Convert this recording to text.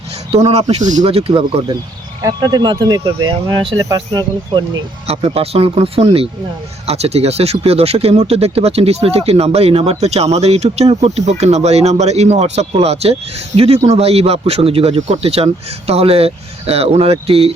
তো ওনারা আপনার সাথে যোগাযোগ কীভাবে করবেন? আপনাদের মাধ্যমে করবে, আমার আসলে পার্সোনাল কোনো ফোন নেই। আপনার পার্সোনাল কোনো ফোন নেই? না। আচ্ছা ঠিক আছে। সুপ্রিয় দর্শক, এই মুহূর্তে দেখতে পাচ্ছেন ডিসপ্লেতে একটি নাম্বার। এই নাম্বারটা হচ্ছে আমাদের ইউটিউব চ্যানেল কর্তৃপক্ষের নাম্বার। এই নাম্বারে ইমো হোয়াটসঅ্যাপ খোলা আছে। যদি কোনো ভাই বা আপুর সঙ্গে যোগাযোগ করতে চান তাহলে ওনার একটি